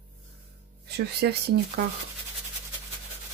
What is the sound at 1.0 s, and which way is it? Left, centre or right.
Speech, right.